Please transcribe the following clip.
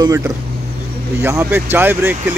Kilometre. तो यहाँ पे चाय ब्रेक के लिए।